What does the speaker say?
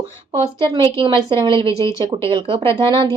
Poster making മത്സരങ്ങളിൽ വിജയിച്ച കുട്ടികൾക്ക് പ്രധാനാധ്യാപകൻ.